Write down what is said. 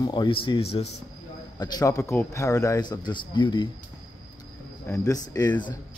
All you see is just a tropical paradise of just beauty. And this is